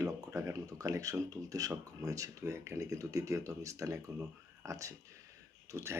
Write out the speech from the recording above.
লক্ষ টাকার মতো কালেকশন তুলতে সক্ষম হয়েছে। তো এখানে কিন্তু দ্বিতীয়তম স্থানে এখনও আছে। তো যাই।